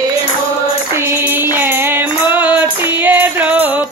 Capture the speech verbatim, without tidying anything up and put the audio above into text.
मोती मोती।